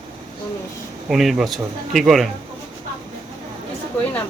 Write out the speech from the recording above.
19। 19 বছর। কি করেন? কিছু করি না।